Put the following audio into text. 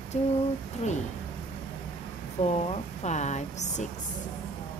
2, 3, 4, 5, 6.